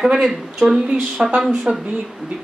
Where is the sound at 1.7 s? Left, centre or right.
Right.